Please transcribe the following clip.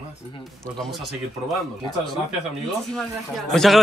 Pues vamos a seguir probando. Muchas gracias, amigos. Muchísimas gracias. Muchas gracias.